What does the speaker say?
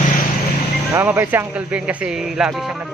Mabait si Uncle Ben kasi lagi siyang